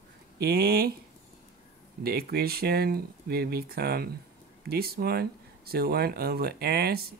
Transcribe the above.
A, the equation will become this one. So 1 over S.